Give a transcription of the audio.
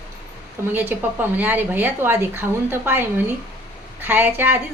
तर मग याचे पप्पा म्हणे, अरे भैया, तू आधी खाऊन तर पाय म्हणे, खायच्या आधीच.